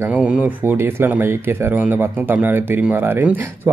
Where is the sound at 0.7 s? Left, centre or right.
Right.